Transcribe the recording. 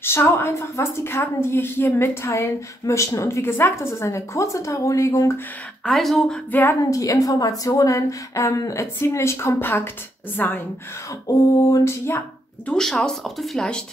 Schau einfach, was die Karten dir hier mitteilen möchten. Und wie gesagt, das ist eine kurze Tarotlegung, also werden die Informationen ziemlich kompakt sein. Und ja, du schaust, ob du vielleicht